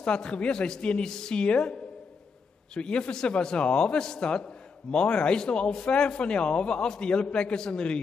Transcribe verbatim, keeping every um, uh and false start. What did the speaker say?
Stad gewees, hy is teen die see. So Efese was 'n hawe stad, maar hy is nou al ver van die hawe af, die hele plek is in.